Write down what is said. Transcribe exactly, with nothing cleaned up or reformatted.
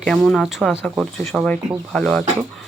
কেমন আছো? আশা করছি সবাই খুব ভালো আছো।